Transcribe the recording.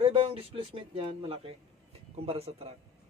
Pero iba yung displacement niyan, malaki kumpara sa truck.